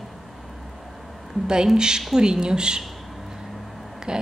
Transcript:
Bem escurinhos. Ok?